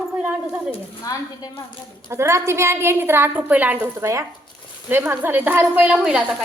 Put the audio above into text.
रुपयाला अंड झालं या. आणखी लय महाग झाली. आता रात्री मी अंडी आणली तर 8 रुपयाला अंड होतं बाया. लय महाग झाले, 10 रुपयाला होईल आता.